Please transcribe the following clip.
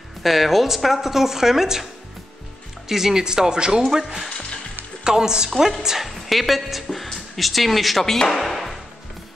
Holzbretter drauf kommen. Die sind jetzt hier verschraubt. Ganz gut, hebt, ist ziemlich stabil.